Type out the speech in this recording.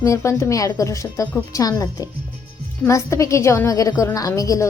पण तुम्ही ॲड करू शकता, खूप छान लागते. मस्तपैकी जेवण वगैरे करून आम्ही गेलो.